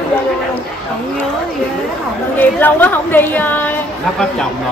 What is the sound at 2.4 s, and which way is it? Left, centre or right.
A woman's voice, centre.